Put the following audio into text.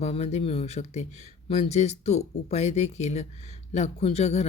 लाभामध्ये मिळू शकते. म्हणजेच तो उपाय देखील लाखोंच्या घरात.